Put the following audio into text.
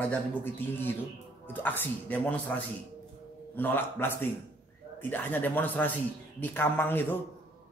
Pelajar di Bukit Tinggi itu aksi demonstrasi menolak blasting. Tidak hanya demonstrasi di Kamang itu.